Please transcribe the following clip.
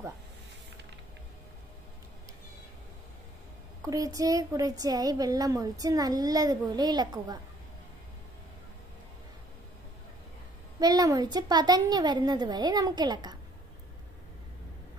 കുറച്ചേ കുറച്ചായി വെള്ളമൊഴിച്ച് നല്ലതുപോലെ ഇളക്കുക. വെള്ളമൊഴിച്ച് പതഞ്ഞ് വരുന്നത് വരെ നമുക്കിളക്കാം.